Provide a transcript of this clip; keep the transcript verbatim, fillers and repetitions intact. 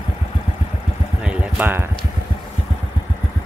hai lẻ ba.